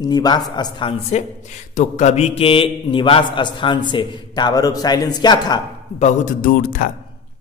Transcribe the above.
निवास स्थान से, तो कवि के निवास स्थान से tower of silence क्या था? बहुत दूर था।